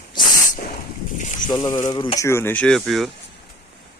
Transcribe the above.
Kuşlarla beraber uçuyor, neşe yapıyor.